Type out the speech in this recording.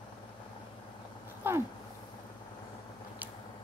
طبعا.